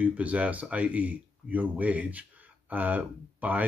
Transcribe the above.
possess, i.e. your wage, buy